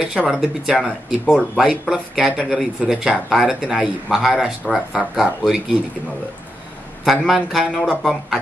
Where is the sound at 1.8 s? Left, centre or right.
Centre.